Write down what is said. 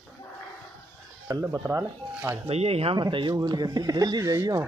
चल ले बतरा ले आज। भैया यहाँ मत आइयो, भूल गए, दिल्ली जाइयो।